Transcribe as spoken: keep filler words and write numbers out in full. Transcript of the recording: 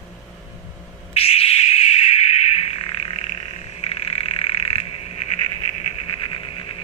(no speech)